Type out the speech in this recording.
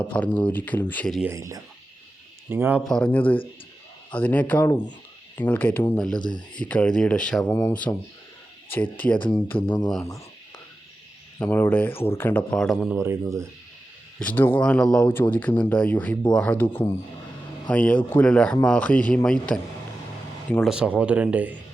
പറഞ്ഞത് ഒരിക്കലും ശരിയായില്ല. നിങ്ങളാ പറഞ്ഞത് അതിനേക്കാളും നിങ്ങൾക്ക് ഏറ്റവും നല്ലത് ഈ കഴുതയുടെ ശവമാംസം ചെത്തി അതിൽ നിന്ന് തിന്നുന്നതാണ്. നമ്മളിവിടെ ഓർക്കേണ്ട പാഠമെന്ന് പറയുന്നത്, വിശുദ്ധ ഖുർആൻ അള്ളാഹു ചോദിക്കുന്നുണ്ട്, യുഹിബ്ബു അഹദുക്കും അൻ യഅകുല ലഹ്മ അഖീഹി മൈത്തൻ, നിങ്ങളുടെ സഹോദരന്റെ